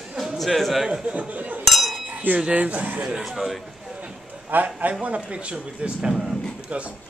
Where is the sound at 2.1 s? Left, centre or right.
Right.